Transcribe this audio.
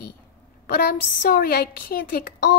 But I'm sorry I can't take all.